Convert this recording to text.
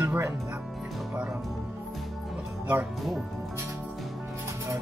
Silver and black. Ito parang dark gold. Dark.